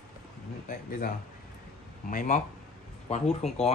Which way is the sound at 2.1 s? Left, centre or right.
Left.